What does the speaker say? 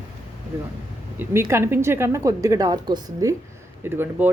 ఇదిగోండి, మీకు కనిపించే కన్నా కొద్దిగా డార్క్ వస్తుంది. ఇదిగోండి.